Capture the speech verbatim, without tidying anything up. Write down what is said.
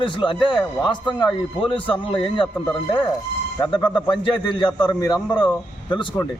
పోలీసులు అంటే వాస్తవంగా ఈ పోలీసు అన్నలు ఏం చేస్తుంటారంటే పెద్ద పెద్ద పంచాయతీలు చేస్తారు. మీరందరూ తెలుసుకోండి.